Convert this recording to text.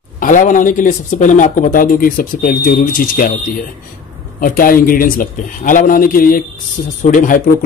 आला बनाने के लिए सबसे पहले मैं आपको बता दूं कि सबसे पहले ज़रूरी चीज़ क्या होती है और क्या इंग्रेडिएंट्स लगते हैं। आला बनाने के लिए सोडियम।